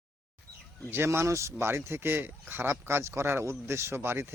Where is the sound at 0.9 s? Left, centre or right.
Right.